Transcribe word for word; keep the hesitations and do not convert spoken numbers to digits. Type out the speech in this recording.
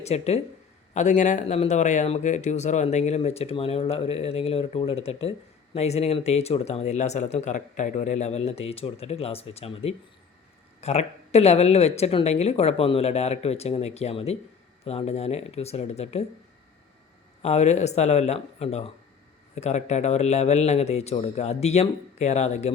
വെച്ചിട്ട് അതിങ്ങനെ നമ്മൾ എന്താ പറയുക, നമുക്ക് ട്യൂസറോ എന്തെങ്കിലും വെച്ചിട്ട് മനയുള്ള ഒരു ഏതെങ്കിലും ഒരു ടൂൾ എടുത്തിട്ട് നൈസിന് ഇങ്ങനെ തേച്ച് കൊടുത്താൽ മതി. എല്ലാ സ്ഥലത്തും കറക്റ്റായിട്ട് ഒരേ ലെവലിന് തേച്ച് കൊടുത്തിട്ട് ഗ്ലാസ് വെച്ചാൽ മതി. കറക്റ്റ് ലെവലിൽ വെച്ചിട്ടുണ്ടെങ്കിൽ കുഴപ്പമൊന്നുമില്ല, ഡയറക്റ്റ് വെച്ചങ്ങ് നെക്കിയാൽ മതി. അതുകൊണ്ട് ഞാൻ ട്യൂസർ എടുത്തിട്ട് ആ ഒരു സ്ഥലമെല്ലാം കണ്ടോ, കറക്റ്റായിട്ട് ആ ഒരു ലെവലിനങ്ങ് തേച്ച് കൊടുക്കുക, അധികം കയറാതെ.